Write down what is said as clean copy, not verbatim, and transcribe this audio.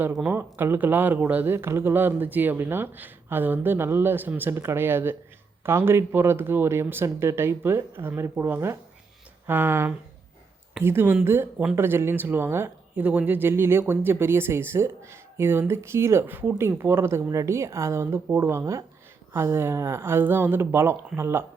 இருக்கணும், கல்லு கல்லாக இருக்கக்கூடாது. கல்லு கல்லாக இருந்துச்சு அப்படின்னா அது வந்து நல்ல எம்சண்ட் கிடையாது. காங்கிரீட் போடுறதுக்கு ஒரு எம்சண்ட்டு டைப்பு அது மாதிரி போடுவாங்க. இது வந்து ஒன்றரை ஜல்லின்னு சொல்லுவாங்க. இது கொஞ்சம் ஜெல்லிலே கொஞ்சம் பெரிய சைஸு. இது வந்து கீழே ஃபூட்டிங் போடுறதுக்கு முன்னாடி அதை வந்து போடுவாங்க. அதுதான் வந்துட்டு பலம் நல்லா.